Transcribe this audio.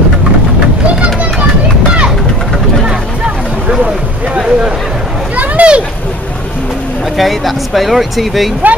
Okay, that's Bailoric TV.